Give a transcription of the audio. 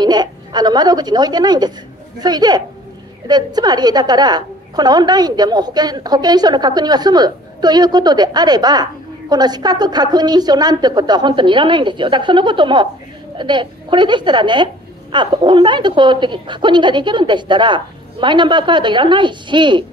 ね、窓口に置いてないんです。それで、つまりだから、このオンラインでも保険証の確認は済むということであれば、この資格確認書なんてことは本当にいらないんですよ。だからそのことも、で、これでしたらね、オンラインでこうやって確認ができるんでしたら、マイナンバーカードいらないし、